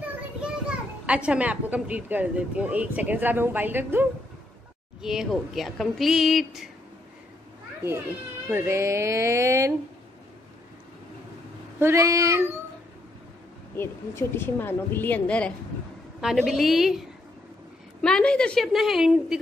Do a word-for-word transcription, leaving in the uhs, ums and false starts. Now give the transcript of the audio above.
अच्छा मैं आपको कंप्लीट कर देती हूँ, एक सेकेंड ज़रा मैं मोबाइल रख दूँ। ये हो गया कंप्लीट। ये हुरैन हुरैन, ये देखिए छोटी सी मानो बिल्ली अंदर है। मानो बिल्ली, मानो इधर से अपना हैंड।